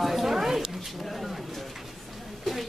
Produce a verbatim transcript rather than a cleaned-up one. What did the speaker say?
All right.